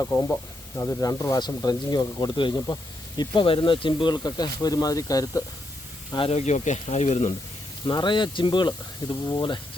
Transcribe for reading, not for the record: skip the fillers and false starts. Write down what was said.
Combo അത് 2 പ്രാവശ്യം ഡ്രഞ്ചിങ്ങും ഒക്കെ കൊടുത്തു കഴിഞ്ഞപ്പോൾ ഇപ്പോൾ വരുന്ന ചിമ്പുകൾക്കൊക്കെ ഒരുമാതിരി കരുത്ത് ആരോഗ്യമൊക്കെ ആയി വരുന്നുണ്ട്. നിറയെ ചിമ്പുകൾ ഇതുപോലെ.